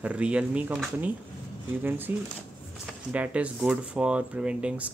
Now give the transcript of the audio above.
Realme company. You can see that is good for preventing.